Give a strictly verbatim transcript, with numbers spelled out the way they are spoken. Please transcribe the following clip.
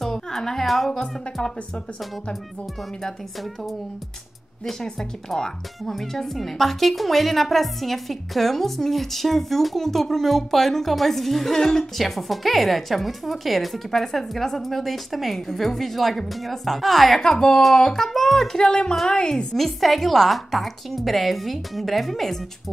Ah, na real, eu gosto tanto daquela pessoa, a pessoa volta, voltou a me dar atenção, então deixa isso aqui pra lá. Normalmente é assim, né? Marquei com ele na pracinha, ficamos. Minha tia viu, contou pro meu pai, nunca mais vi ele. Tia fofoqueira, tia muito fofoqueira. Esse aqui parece a desgraça do meu date também. Vê o vídeo lá que é muito engraçado. Ai, acabou, acabou. Queria ler mais. Me segue lá, tá? Que em breve, em breve mesmo, tipo,